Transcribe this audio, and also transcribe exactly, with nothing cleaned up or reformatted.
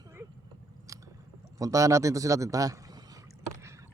Puntahan natin to sila, tinta ha.